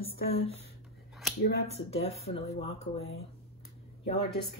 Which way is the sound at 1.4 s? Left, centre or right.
Left.